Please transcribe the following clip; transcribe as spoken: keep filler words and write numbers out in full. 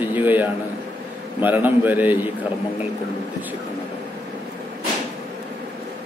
ചെയ്യുകയാണ് മരണം വരെ ഈ കർമ്മങ്ങൾ കൊണ്ട് ഉദ്ദേശിക്കുന്നത്.